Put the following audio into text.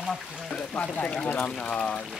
Dalam,